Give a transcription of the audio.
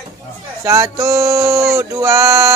Satu, dua.